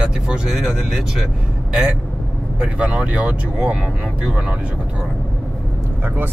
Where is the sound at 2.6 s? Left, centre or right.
Centre.